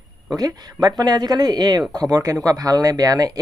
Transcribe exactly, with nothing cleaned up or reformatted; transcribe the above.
Okay, but মানে আজিকালি এই খবৰ কেনেকুৱা, ভাল নে বেয়া নে।